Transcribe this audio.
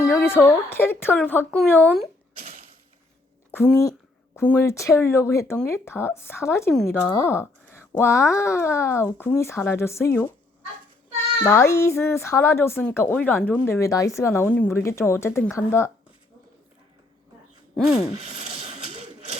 여기서 캐릭터를 바꾸면 궁을 채우려고 했던 게 다 사라집니다. 와우, 궁이 사라졌어요. Nice. 사라졌으니까 오히려 안 좋은데 왜 nice가 나온지 모르겠죠. 어쨌든 간다.